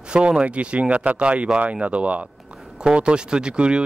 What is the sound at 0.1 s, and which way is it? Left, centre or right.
Speech, right.